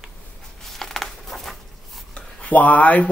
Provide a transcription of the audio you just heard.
Why,